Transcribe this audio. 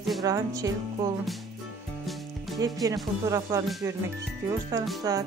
İbrahim Çelikkol'un yepyeni fotoğraflarını görmek istiyorsanız da.